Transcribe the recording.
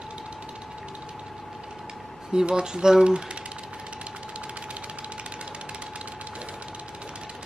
Can you watch though?